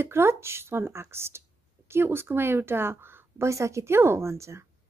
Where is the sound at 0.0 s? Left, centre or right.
Right.